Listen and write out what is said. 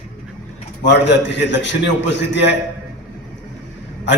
मला वाटतं अतिशय लक्षणीय उपस्थिती आहे.